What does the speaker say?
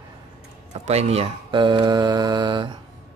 Apa ini ya?